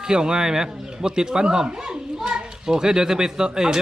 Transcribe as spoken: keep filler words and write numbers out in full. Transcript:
เคี้ยวง่ายไหมบ่ติดฟันพร้อม โอเค เดี๋ยวจะไปเซเอ้ยเดี๋ยว